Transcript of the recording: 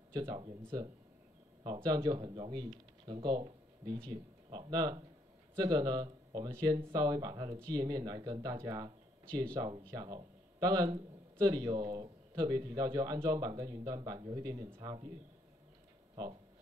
就找颜色，好，这样就很容易能够理解。好，那这个呢，我们先稍微把它的界面来跟大家介绍一下哦。当然这里有特别提到，就安装版跟云端版有一点点差别。好。